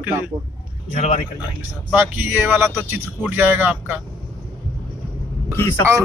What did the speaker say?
के लिए। झरवा निकल जाएंगे। बाकी ये वाला तो चित्रकूट जाएगा आपका। की सबसे।